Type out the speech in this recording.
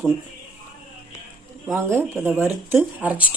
வாங்க இப்போ இதை வறுத்து அரைச்சிட்டு.